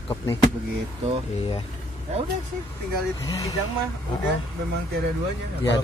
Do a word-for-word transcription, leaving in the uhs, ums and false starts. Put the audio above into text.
Cakep nih. Begitu. Iya. Ya udah sih, tinggal Kijang mah udah memang tiada duanya. Tiada.